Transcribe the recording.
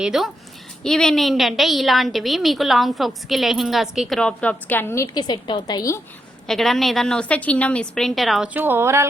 లేదు. ఈవెన్ ఏంటంటే ఇలాంటివి మీకు లాంగ్ ఫ్రాక్స్కి, లెహెంగాస్కి, క్రాప్ టాప్స్కి అన్నిటికీ సెట్ అవుతాయి. ఎక్కడన్నా ఏదన్నా వస్తే చిన్న మిస్ప్రింట్ రావచ్చు. ఓవరాల్.